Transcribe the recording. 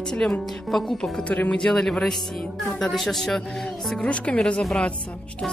Покупок, которые мы делали в России. Вот надо сейчас еще с игрушками разобраться, что.